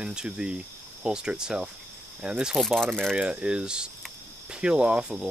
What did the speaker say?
Into the holster itself. And this whole bottom area is peel offable.